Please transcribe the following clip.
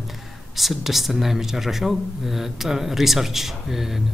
ስድስት እና የመጨረሻው research።